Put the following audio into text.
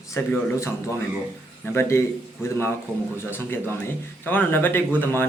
ဆက်ပြီးတော့လှုပ်ဆောင်သွားမယ်ပေါ့။နံပါတ်1ဂိုးသမားခေါ်မခေါ်ဆိုတာဆုံးဖြတ်သွားမယ်။ကျွန်တော်တို့နံပါတ်1ဂိုးသမား။